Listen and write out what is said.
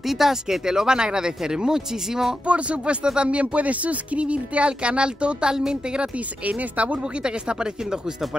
Que te lo van a agradecer muchísimo. Por supuesto, también puedes suscribirte al canal totalmente gratis en esta burbujita que está apareciendo justo por